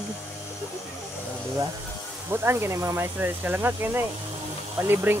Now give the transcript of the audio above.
Oh, di ba? Butan kini mga maestra sa Kalangag kini palibreng.